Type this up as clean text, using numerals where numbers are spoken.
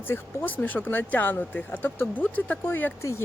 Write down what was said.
Цих посмішок натягнутих, а тобто бути такою, як ти є.